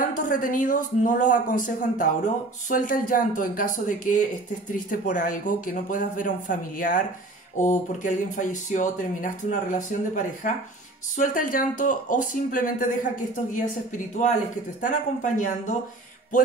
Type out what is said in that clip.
Llantos retenidos no los aconsejo en Tauro. Suelta el llanto en caso de que estés triste por algo, que no puedas ver a un familiar o porque alguien falleció, terminaste una relación de pareja. Suelta el llanto o simplemente deja que estos guías espirituales que te están acompañando puedan